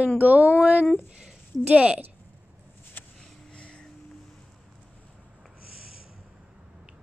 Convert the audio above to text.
Going dead.